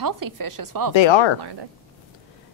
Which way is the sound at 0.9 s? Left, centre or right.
Left.